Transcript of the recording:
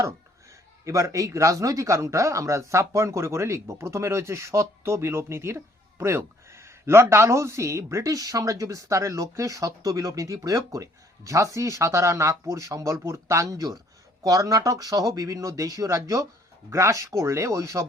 কারণ। এবার এই রাজনৈতিক কারণটা আমরা সাব পয়েন্ট করে করে লিখব। প্রথমে রয়েছে সত্য বিলোপ নীতির প্রয়োগ। লর্ড ডালহৌসি ব্রিটিশ সাম্রাজ্য বিস্তারের লক্ষ্যে সত্য বিলোপ নীতি প্রয়োগ করে ঝাঁসি, সাতারা, নাগপুর, সম্বলপুর, তাঞ্জোর, কর্ণাটক সহ বিভিন্ন দেশীয় রাজ্য গ্রাস করলে ওইসব।